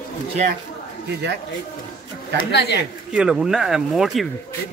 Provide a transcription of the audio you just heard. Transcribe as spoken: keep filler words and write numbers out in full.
Jack, কে Jack? কি হলো মুন্না, মোর কি?